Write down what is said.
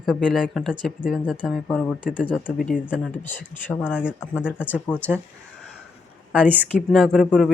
Bell আইকনটা চেপে দেবেন, যাতে আমি পরবর্তীতে যত ভিডিও দিতে নোটিফিকেশন সবার আগে আপনাদের কাছে পৌঁছায়। আর স্কিপ না করে পুরো।